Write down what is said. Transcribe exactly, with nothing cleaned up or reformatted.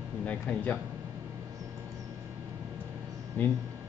你来看一下，您。